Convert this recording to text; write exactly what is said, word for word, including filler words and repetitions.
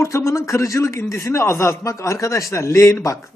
Ortamının kırıcılık indisini azaltmak arkadaşlar, L'ni bak.